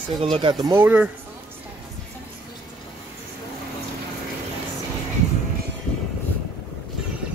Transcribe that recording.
Take a look at the motor.